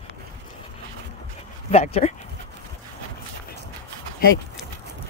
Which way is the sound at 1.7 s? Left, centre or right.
Left.